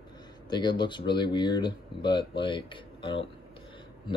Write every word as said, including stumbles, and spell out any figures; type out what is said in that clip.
I think it looks really weird, but like, I don't